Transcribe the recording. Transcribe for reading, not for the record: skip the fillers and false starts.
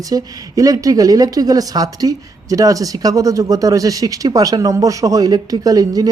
ইলেকট্রিক্যালে 7টি, যেটা হচ্ছে শিক্ষাগত যোগ্যতা রয়েছে 60% নম্বর সহ ইলেকট্রিক্যাল।